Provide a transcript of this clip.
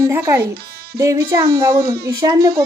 संध्याकाळी देवीच्या अंगावरून ईशान्य.